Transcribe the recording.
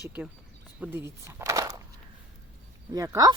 Ось подивіться. Яка